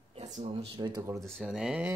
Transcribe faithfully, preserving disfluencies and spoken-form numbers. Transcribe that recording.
やつの面白いところですよね。